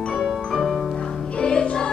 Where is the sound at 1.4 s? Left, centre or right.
Left.